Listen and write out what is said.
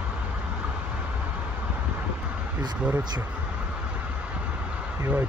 Izgoreće i ovaj.